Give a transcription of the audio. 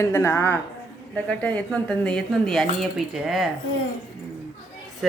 இருந்தனா இந்த கட்டை எத்தனை வந்து தந்து எத்தனை வந்தியா நீயே போயிட்டு? ம். சரி.